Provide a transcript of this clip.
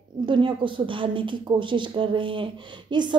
दुनिया को सुधारने की कोशिश कर रहे हैं। ये सब।